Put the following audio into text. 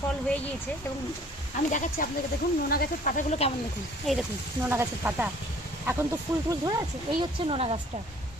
ফল হয়ে গিয়েছে এবং আমি দেখাচ্ছি আপনাদেরকে। দেখুন নোনা গাছের পাতাগুলো কেমন, দেখুন এই দেখুন নোনা গাছের পাতা, এখন তো ফুল টুল ধরে আছে। এই হচ্ছে নোনা গাছটা।